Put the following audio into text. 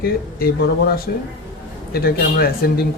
এই বরাবর আসে, এটাকে আমরা অ্যাসেন্ডিং।